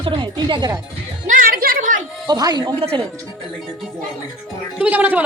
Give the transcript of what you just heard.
ছোট মেয়ে, তিনটে এক জায়গায়। না, আরেকজন আছে ভাই। ও ভাই, অঙ্কিতা ছেলে। তুমি কেমন আছো বলো?